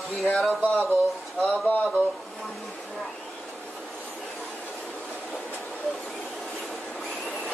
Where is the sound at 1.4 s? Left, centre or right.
Left.